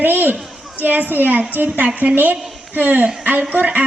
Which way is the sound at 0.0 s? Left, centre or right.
Right.